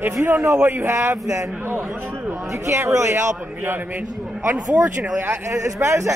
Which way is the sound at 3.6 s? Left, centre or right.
Right.